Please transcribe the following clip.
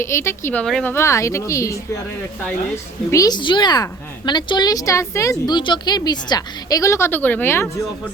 এটা কি বাবা রে বাবা, এটা কি? 20 পেয়ারের একটা আইল্যাশ। 20 জোড়া, মানে 40টা আছে, দুই চোখের 20টা। এগুলো কত করে ভাইয়া? যে অফার।